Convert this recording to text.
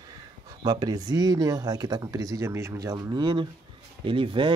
Uma presilha, aqui tá com presilha mesmo de alumínio. Ele vem.